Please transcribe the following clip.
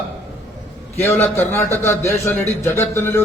ಕೇವಲ ಕರ್ನಾಟಕ, ದೇಶ, ಇಡೀ ಜಗತ್ತಿನಲ್ಲಿ.